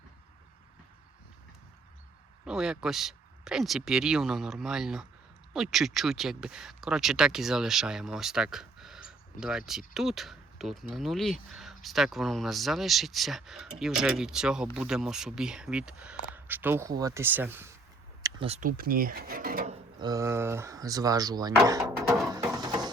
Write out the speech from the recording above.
Ну, якось, в принципі, рівно, нормально. Ну, чуть-чуть, якби. Коротше, так і залишаємо. Ось так. 20 тут, тут на нулі. Ось так воно у нас залишиться. І вже від цього будемо собі відштовхуватися наступні зважування.